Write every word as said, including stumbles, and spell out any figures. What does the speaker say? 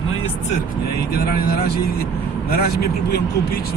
No i jest cyrk, nie? I generalnie na razie, na razie mnie próbują kupić.